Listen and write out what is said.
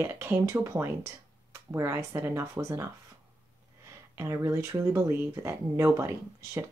It came to a point where I said enough was enough. And I really truly believe that nobody should